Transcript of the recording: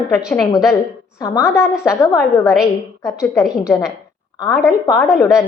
பிரச்சனை முதல் சமாதான சகவாழ்வு வரை கற்றுத்தருகின்றன. ஆடல் பாடலுடன்.